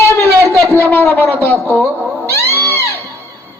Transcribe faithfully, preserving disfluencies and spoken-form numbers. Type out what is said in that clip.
मी लाडक्या प्रेमानं म्हणत असतो.